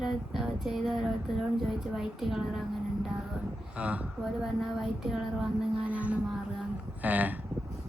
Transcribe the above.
ചെയ്ത ഓരോരുത്തരോടും ചോദിച്ചു വൈറ്റ് കളർ അങ്ങനെ ഉണ്ടാകുമെന്ന്. ഓല് പറഞ്ഞ വൈറ്റ് കളർ വന്നെങ്ങാനാണ് മാറുക. ഏ.